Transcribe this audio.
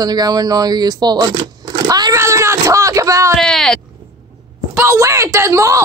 Underground were no longer useful. I'd rather not talk about it! But wait, there's more!